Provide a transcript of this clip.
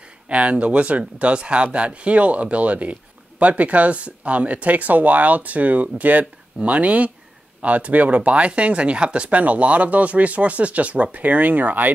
And the wizard does have that heal ability. But because it takes a while to get money to be able to buy things, and you have to spend a lot of those resources just repairing your